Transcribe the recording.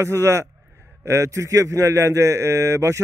Da Türkiye finallerinde başarılı.